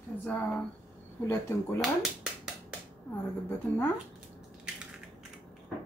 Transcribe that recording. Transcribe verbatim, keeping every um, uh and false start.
ከዛ ሁለት እንቁላል አረግበትና።